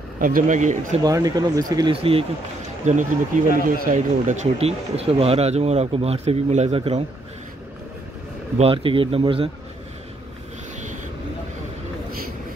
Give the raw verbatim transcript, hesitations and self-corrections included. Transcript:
अब जब मैं गेट से बाहर निकल रहा हूँ बेसिकली इसलिए कि जन्नतुल बकी वाली जो साइड रोड है छोटी, उस पर बाहर आ जाऊँ और आपको बाहर से भी मुलाहिज़ा कराऊँ। बाहर के गेट नंबर्स हैं।